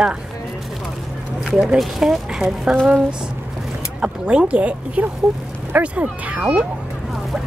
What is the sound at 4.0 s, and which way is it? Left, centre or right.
Speech, centre.